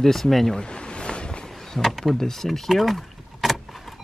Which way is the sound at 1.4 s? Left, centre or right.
Centre.